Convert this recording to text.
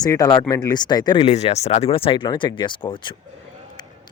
Seat allotment list అయితే release చేస్తారు. అది కూడా సైట్లోనే చెక్ చేసుకోవచ్చు.